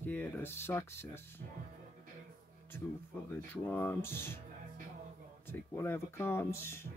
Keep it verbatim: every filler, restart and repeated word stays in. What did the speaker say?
Scared of success. Two for the drums. Take whatever comes.